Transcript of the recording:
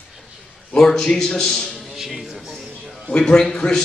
Lord Jesus, we bring Chris.